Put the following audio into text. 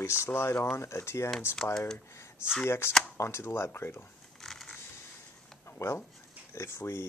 We slide on a TI-Nspire CX onto the LabCradle. Well, if we